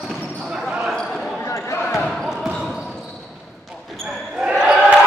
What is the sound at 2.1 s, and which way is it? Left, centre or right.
Basketball bounce, centre.